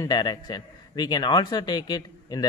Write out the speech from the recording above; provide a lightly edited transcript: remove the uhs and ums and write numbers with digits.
Direction. We can also take it in the